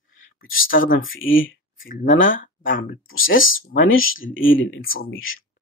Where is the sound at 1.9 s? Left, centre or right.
Left.